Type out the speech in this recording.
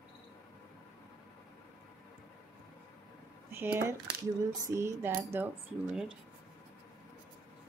Here you will see that the fluid.